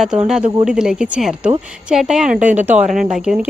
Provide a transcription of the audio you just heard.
അതുകൊണ്ട് അതുകൂടി ഇതിലേക്ക് ചേർത്തു. ചേട്ടായാണ് കേട്ടോ ഇതിന്റെ തോരൻ ഉണ്ടാക്കിയത്. എനിക്ക്.